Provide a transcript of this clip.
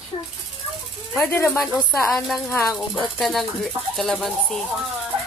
Pwede naman usaan ng hang ug ka ng kalamansi.